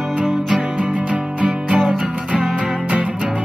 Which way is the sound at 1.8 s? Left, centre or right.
Right.